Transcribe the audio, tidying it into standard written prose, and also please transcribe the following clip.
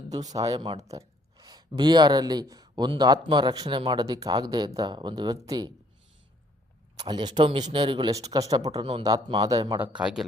ಸಹಾಯ ಮಾಡ್ತಾರೆ. ಬಿಹಾರಲ್ಲಿ ಒಂದು ಆತ್ಮ ರಕ್ಷಣೆ ಮಾಡೋದಕ್ಕೆ ಆಗದೇ ಇದ್ದ ಒಂದು ವ್ಯಕ್ತಿ, ಅಲ್ಲಿ ಎಷ್ಟೋ ಮಿಷನರಿಗಳು ಎಷ್ಟು ಕಷ್ಟಪಟ್ಟರು ಒಂದು ಆತ್ಮ ಆದಾಯ ಮಾಡೋಕ್ಕಾಗಿಲ್ಲ.